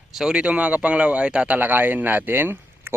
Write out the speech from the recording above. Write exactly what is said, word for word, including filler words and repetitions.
So dito mga kapanglaw ay tatalakayin natin.